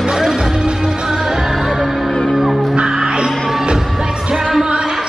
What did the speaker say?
Lights, camera,